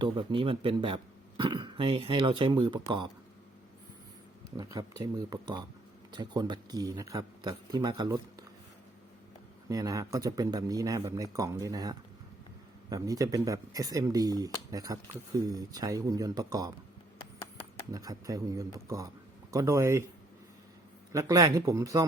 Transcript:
ตัวแบบนี้มันเป็นแบบ ให้เราใช้มือประกอบ นะครับ ใช้มือประกอบใช้โคนบัดกรีนะครับแต่ที่มากับรถ เนี่ยนะฮะก็จะเป็นแบบนี้นะแบบในกล่องเลยนะฮะ แบบนี้จะเป็นแบบ SMD นะครับ ก็คือใช้หุ่นยนต์ประกอบ นะครับ ใช้หุ่นยนต์ประกอบ ก็โดย แรกๆที่ผมซ่อม